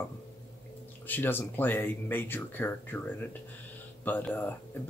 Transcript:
She doesn't play a major character in it, but